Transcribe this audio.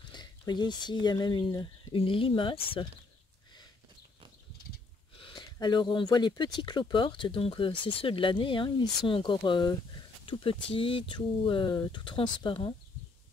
Vous voyez ici, il y a même une limace. Alors on voit les petits cloportes, donc c'est ceux de l'année, hein. Ils sont encore tout petits, tout transparents.